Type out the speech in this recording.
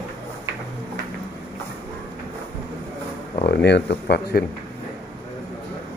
Oh, ini untuk vaksin.